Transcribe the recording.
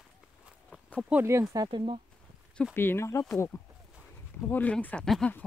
ข้าวโพดเลี้ยงสัตว์เป็นบ่ ซุปีเนาะ เราปลูกข้าวโพดเลี้ยงสัตว์นะคะ